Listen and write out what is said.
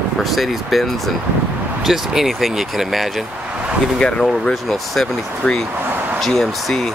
Mercedes-Benz, and just anything you can imagine. Even got an old original 73 GMC.